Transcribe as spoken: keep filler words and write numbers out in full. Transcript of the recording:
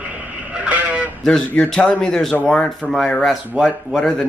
Hello. There's, you're telling me there's a warrant for my arrest. What, what are the